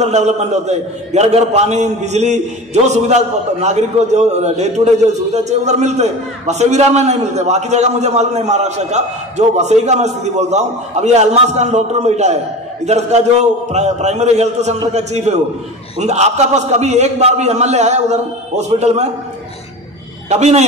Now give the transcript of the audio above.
Development होते हैं, घर घर पानी, बिजली, जो सुविधा नागरिक को जो day to day जो सुविधा चाहिए उधर मिलते हैं। वसई विरार में नहीं मिलते, बाकी जगह मुझे मालूम नहीं महाराष्ट्र का, जो वसई का मैं स्थिति बोलता हूँ। अब ये अलमास खान डॉक्टर बैठा है इधर का, जो primary health centre का चीफ है वो, उनका आपका पास कभी एक बार भी एमएलए आया उधर हॉस्पिटल में? कभी नहीं।